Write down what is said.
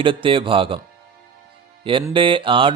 ത്തെ ഭാഗം. എന്റെ.